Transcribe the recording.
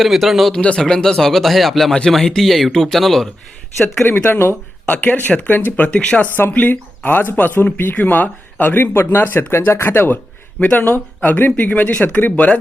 मित्रांनो, तुमच्या सगळ्यांचं स्वागत आहे आपल्या माझी माहिती या यूट्यूब चॅनलवर. शेतकरी मित्रांनो, अखेर शेतकऱ्यांची प्रतीक्षा संपली. आजपासून पीक विमा अग्रिम पडणार शेतकऱ्यांच्या खात्यावर. मित्रांनो, अग्रिम पीक विम्याची शेतकरी बऱ्याच